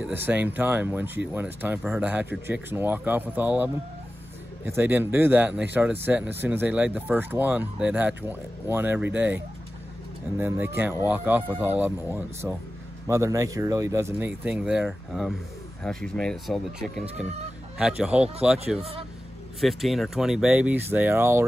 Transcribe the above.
At the same time, when it's time for her to hatch her chicks and walk off with all of them. If they didn't do that and they started setting as soon as they laid the first one, they'd hatch one every day. And then they can't walk off with all of them at once. So Mother Nature really does a neat thing there. How she's made it so the chickens can hatch a whole clutch of 15 or 20 babies. They are all